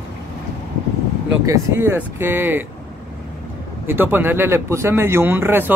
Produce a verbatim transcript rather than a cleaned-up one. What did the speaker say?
Lo que sí es que necesito ponerle, le puse medio un resorte.